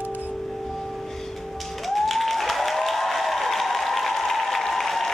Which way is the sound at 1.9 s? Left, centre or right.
Centre.